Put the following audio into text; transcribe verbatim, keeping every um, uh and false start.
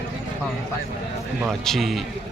बाजी.